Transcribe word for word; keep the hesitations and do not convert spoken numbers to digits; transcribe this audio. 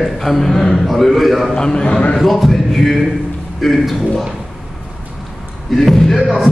Amen. Alléluia. Amen. Notre Dieu est droit. Il est fidèle dans.